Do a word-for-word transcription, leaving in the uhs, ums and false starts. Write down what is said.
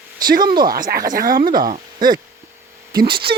지금도 아삭아삭합니다. 예, 김치찌개.